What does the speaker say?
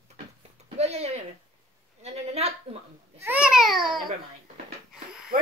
Yeah. No, not. Never mind.